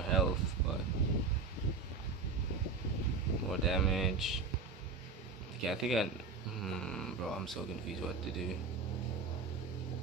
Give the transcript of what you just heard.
Health, but more damage. Okay, I think bro, I'm so confused what to do.